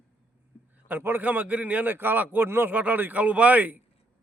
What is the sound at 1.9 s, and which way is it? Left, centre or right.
Speech, right.